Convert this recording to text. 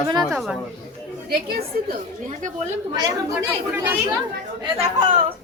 না তো আবার। দেখে এসছি তো, নেহাকে বললাম তোমার এখন নেই, তুমি আসো। দেখো।